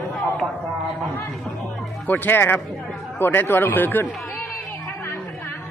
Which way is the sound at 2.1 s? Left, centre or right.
Left.